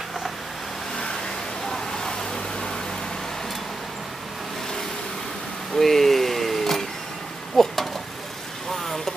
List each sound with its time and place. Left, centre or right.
1.7 s vehicle: centre
5.8 s a sound: centre
8.7 s vehicle: centre